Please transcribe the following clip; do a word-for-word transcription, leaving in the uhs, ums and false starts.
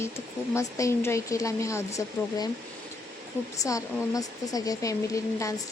तर खूप मस्त एन्जॉय केला मी हळदीचा प्रोग्रॅम. खूप सार मस्त सगळ्या फॅमिलीने डान्स.